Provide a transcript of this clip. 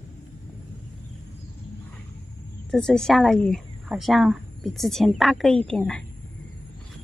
这次下了雨，好像比之前大个一点了。